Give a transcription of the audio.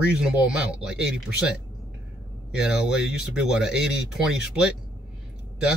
Reasonable amount, like 80%. You know, where it used to be, what, an 80-20 split?